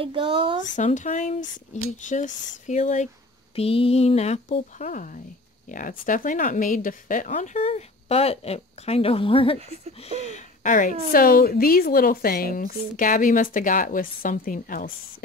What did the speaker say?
Sometimes you just feel like being apple pie. Yeah, it's definitely not made to fit on her, but it kind of works. All right, so these little things, Gabby must have got with something else.